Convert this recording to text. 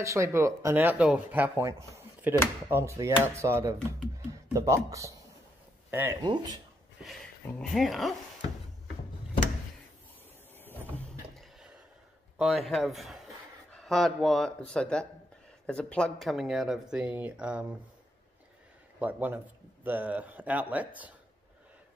Actually bought an outdoor power point fitted onto the outside of the box, and in here I have hardwired, so that there's a plug coming out of the like one of the outlets.